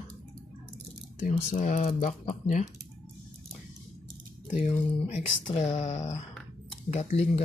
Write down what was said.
Ito yung sa backpack niya. Ito yung extra Gatling.